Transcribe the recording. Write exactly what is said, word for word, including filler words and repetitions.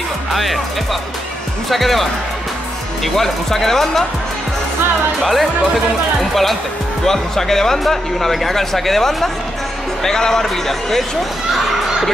A ver. Es fácil. Un saque de banda. Igual, un saque de banda. ¿Vale? Tú haces un, un pa'lante. Tú haces un saque de banda y una vez que haga el saque de banda, pega la barbilla al pecho.